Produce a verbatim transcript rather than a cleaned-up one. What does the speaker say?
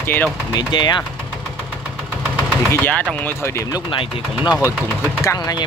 Tre đâu, miễn tre á. Thì cái giá trong cái thời điểm lúc này thì cũng nó hơi cũng hơi căng anh em.